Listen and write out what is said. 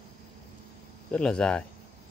Rất là dài.